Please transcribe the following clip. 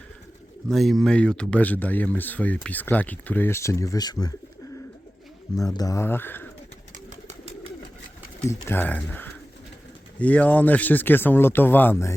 No i my, youtuberzy, dajemy swoje pisklaki, które jeszcze nie wyszły na dach. I ten. I one wszystkie są lotowane.